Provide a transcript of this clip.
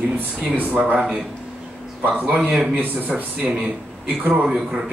Людскими словами, поклонья вместе со всеми и кровью кропя.